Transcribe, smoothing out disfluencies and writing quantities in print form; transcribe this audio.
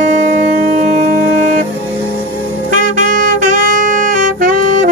(no speech)